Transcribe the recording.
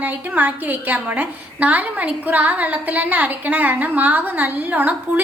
ആയിട്ട് മാറ്റി വെക്കാൻ പോണേ. 4 മണിക്കൂർ ആ വെള്ളത്തിൽ തന്നെ അരയ്ക്കണ കാരണം മാവ് നല്ലോണം പുളി.